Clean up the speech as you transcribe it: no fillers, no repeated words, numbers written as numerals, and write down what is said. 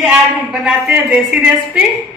आज हम बनाते हैं देसी रेसिपी।